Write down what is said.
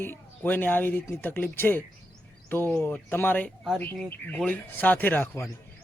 કોઈને આવી રીતની તકલીફ છે તો તમારે આ રીતની ગોળી સાથે રાખવાની.